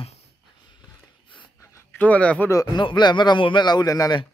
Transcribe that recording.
တိၢ်ဒီးဖိဒိၣ် ဖဲလဲၣ် မ့ၢ်တၢ်မိၢ်မဲာ်လးအူဒီးနၤန့ၣ်.